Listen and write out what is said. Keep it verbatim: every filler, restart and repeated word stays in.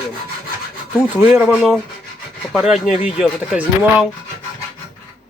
Тут вирвано. Попереднє відео вже таке знімав.